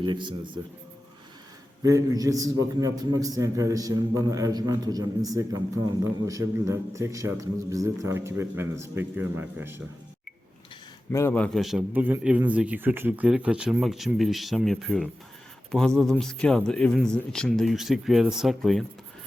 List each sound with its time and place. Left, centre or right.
0.0 s a man's voice: centre
1.8 s a man's voice: centre
11.1 s a man's voice: centre